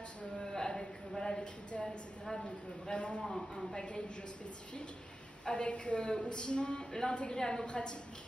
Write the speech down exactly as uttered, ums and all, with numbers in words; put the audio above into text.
euh, avec euh, voilà, les critères, et cetera. Donc euh, vraiment un, un package spécifique. Avec, euh, ou sinon l'intégrer à nos pratiques.